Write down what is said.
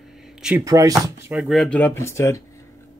Cheap price, so I grabbed it up instead.